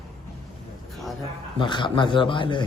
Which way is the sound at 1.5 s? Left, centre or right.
Centre.